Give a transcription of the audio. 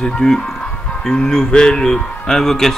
C'est une nouvelle invocation.